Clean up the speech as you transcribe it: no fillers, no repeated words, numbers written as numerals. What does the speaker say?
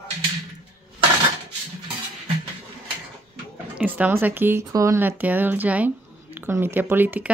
Estamos aquí con la tía de Oljay, con mi tía política.